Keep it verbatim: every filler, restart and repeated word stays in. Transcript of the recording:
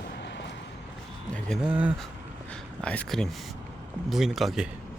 여기는 아이스크림 무인 가게.